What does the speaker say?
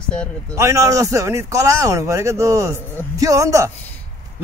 ऐनाहरू जस्तो हो नि, कला हुनु पऱ्यो क्या दोस्त, थियो हो नि त।